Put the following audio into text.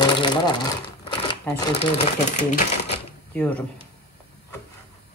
Doğruyorlar ama ben şöyle dörde keseyim diyorum.